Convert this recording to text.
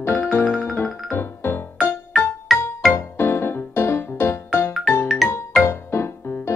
(no speech)